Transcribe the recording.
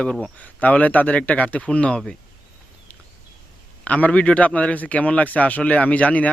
করব, তাহলে তাদের একটা ঘাটতি পূর্ণ হবে। আমার ভিডিওটা আপনাদের কাছে কেমন লাগছে আসলে আমি জানি না।